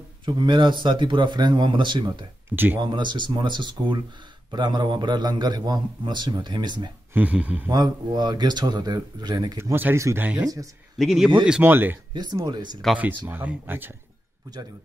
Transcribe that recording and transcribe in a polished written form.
जो मेरा साथी पूरा फ्रेंड वहाँ मोनेस्ट्री में होता है। जी। वहाँ monastery school बड़ा हमारा वहाँ बड़ा लंगर है, वहाँ मोनेस्ट्री में होता है हेमिस में। वहाँ गेस्ट हाउस होते हैं रहने के लिए। वहाँ सारी सुविधाएं हैं। लेकिन ये बहुत स्मॉल है। ये स्मॉल है, काफी स्मॉल है। अच्छा, पुजारी।